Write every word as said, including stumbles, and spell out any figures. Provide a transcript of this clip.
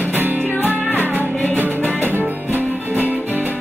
Till I hear your name.